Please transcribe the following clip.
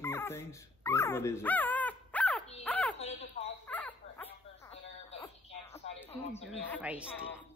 At things? What is it? He put a deposit in for Amber's litter, but he can't decide if he wants a male or Feisty. female.